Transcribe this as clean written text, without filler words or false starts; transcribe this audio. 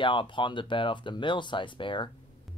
Down upon the bed of the middle-sized bear.